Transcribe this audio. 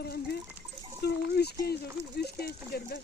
Dur, o üç genç, üç genç gerbe.